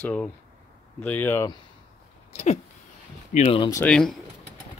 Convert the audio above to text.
So they, you know what I'm saying?